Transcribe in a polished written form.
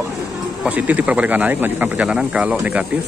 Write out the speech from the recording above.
Positif diperbolehkan naik, melanjutkan perjalanan. Kalau negatif